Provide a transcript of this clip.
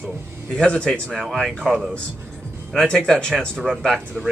He hesitates now, eyeing Carlos, and I take that chance to run back to the